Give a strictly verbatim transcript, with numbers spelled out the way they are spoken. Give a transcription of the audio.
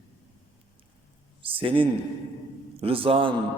Senin rızan.